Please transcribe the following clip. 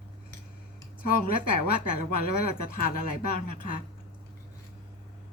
ช่องแล้วแต่ว่าแต่ละวันแล้วว่าเราจะทานอะไรบ้างนะคะ